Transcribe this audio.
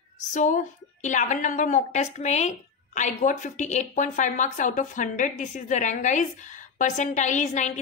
So 11 number mock test में I got 58.5 marks out of 100. This is the rank guys. Percentile is 93.